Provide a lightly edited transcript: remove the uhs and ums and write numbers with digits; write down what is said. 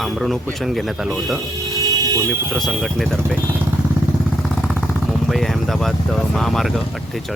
आमरण उपोषण घेण्यात आलं होतं भूमिपुत्र संघटनेतर्फे. मुंबई अहमदाबाद महामार्ग 48.